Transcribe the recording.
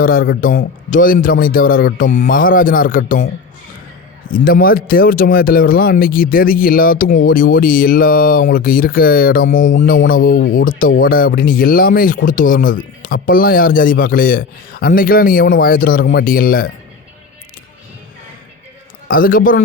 தேவராக இருக்கட்டும், ஜோதிமுத்துராமலிங்க தேவராக இருக்கட்டும், மகாராஜனாக இருக்கட்டும், இந்த மாதிரி தேவர் சமுதாய தலைவர்லாம் அன்றைக்கி தேதிக்கு எல்லாத்துக்கும் ஓடி ஓடி எல்லா அவங்களுக்கு இருக்க இடமும் உண்ண உணவு உடுத்த உடை அப்படின்னு எல்லாமே கொடுத்து உதவுனது. அப்போல்லாம் யாரும் ஜாதி பார்க்கலையே. அன்றைக்கெல்லாம் நீங்கள் எவனும் வாயை திறந்துருக்க மாட்டீங்கல்ல. அதுக்கப்புறம்.